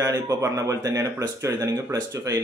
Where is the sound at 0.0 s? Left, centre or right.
Right.